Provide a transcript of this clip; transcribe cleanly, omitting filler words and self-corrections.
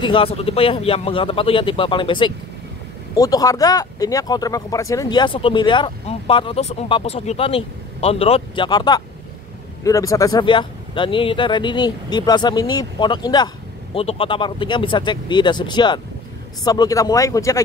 Tinggal satu tipe ya, yang penggerak tempat tuh yang tipe paling basic. Untuk harga ini yang Countryman Compression ini dia 1 miliar 441 juta nih, on the road Jakarta. Ini udah bisa test drive ya. Dan ini unitnya ready nih di Plaza Mini Pondok Indah. Untuk kota marketingnya bisa cek di description. Sebelum kita mulai, kuncinya kayak